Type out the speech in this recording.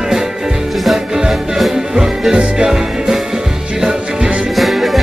Just like a lightning from the sky. She loves to kiss me till I